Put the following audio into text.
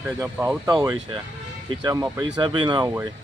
આવતા હોય છે, ખીચામાં પૈસા બી ના હોય.